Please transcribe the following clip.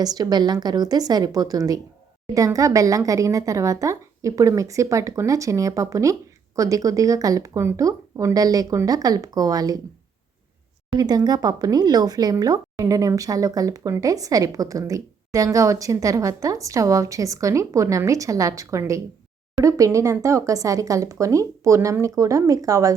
Just బెల్లం కరిగితే సరిపోతుంది. ఈ విధంగా బెల్లం కరిగిన తర్వాత ఇప్పుడు మిక్సీ పట్టుకున్న శనగపప్పుని కొద్ది కొద్దిగా కలుపుకుంటూ ఉండలు లేకుండా కలుపుకోవాలి. ఈ విధంగా పప్పుని లో ఫ్లేమ్లో 2 నిమిషాలు కలుపుకుంటే సరిపోతుంది. ఈ విధంగా వచ్చిన తర్వాత స్టవ్ ఆఫ్ చేసుకొని పూర్ణంని చల్లార్చుకోండి. ఇప్పుడు పిండినంతా ఒకసారి కలుపుకొని పూర్ణంని కూడా మీకు కావాల్సిన